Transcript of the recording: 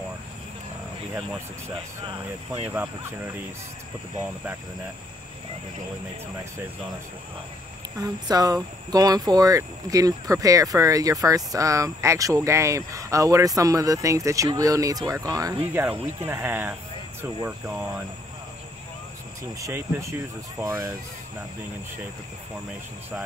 We had more success, and we had plenty of opportunities to put the ball in the back of the net. Their goalie made some nice saves on us as well. So going forward, getting prepared for your first actual game, what are some of the things that you will need to work on? We got a week and a half to work on some team shape issues as far as not being in shape at the formation side.